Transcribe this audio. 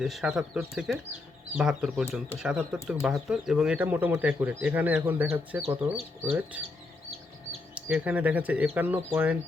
77 থেকে 72 পর্যন্ত, 77 থেকে 72, এবং এটা মোটামুটি অ্যাকুরেট। এখানে এখন দেখাচ্ছে কত ওয়েট, এখানে দেখাচ্ছে 51.